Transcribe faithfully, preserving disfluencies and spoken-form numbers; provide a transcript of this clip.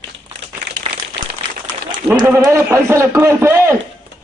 మీకు ఒకవేళ పైసలు ఎక్కువైతే.